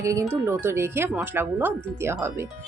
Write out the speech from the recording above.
কিন্তু লোতে রেখে মশলাগুলো দিতে হবে।